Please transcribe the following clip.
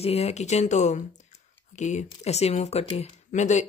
ये है किचन, तो कि ऐसे मूव करती है। मैं तो।